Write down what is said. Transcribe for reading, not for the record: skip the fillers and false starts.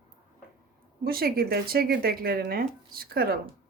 Bu şekilde çekirdeklerini çıkaralım.